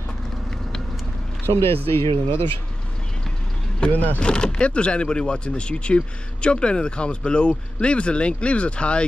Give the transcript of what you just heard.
Some days it's easier than others doing that. If there's anybody watching this YouTube, jump down in the comments below, leave us a link, leave us a tag.